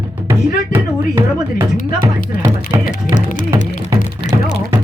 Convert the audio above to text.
이럴 때는 우리 여러분들이 중간 박수를 한번 때려줘야지. 그럼.